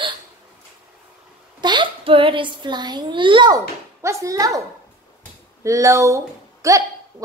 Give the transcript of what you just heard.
That bird is flying low. What's low? Low. Good.